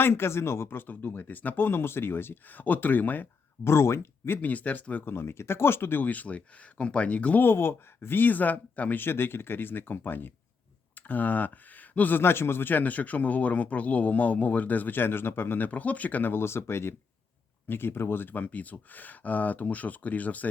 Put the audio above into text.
Онлайн-казино, ви просто вдумайтесь, на повному серйозі отримає бронь від Міністерства економіки. Також туди увійшли компанії Glovo, Visa, там і ще декілька різних компаній. Ну, зазначимо, звичайно, що якщо ми говоримо про Glovo, мова йде, звичайно ж, напевно, не про хлопчика на велосипеді, який привозить вам піцу, тому що, скоріш за все,